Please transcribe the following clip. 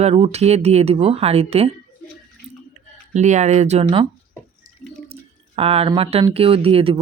এবার উঠিয়ে দিয়ে দিব হাঁড়িতে লেয়ারের জন্য। আর মাটনকেও দিয়ে দিব।